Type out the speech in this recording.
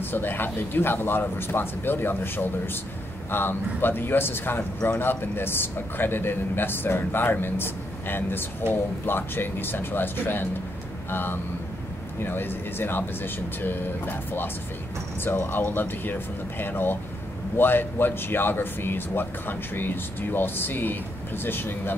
So they do have a lot of responsibility on their shoulders. But the U.S. has kind of grown up in this accredited investor environment, and this whole blockchain decentralized trend, is in opposition to that philosophy. So I would love to hear from the panel, what geographies, what countries do you all see positioning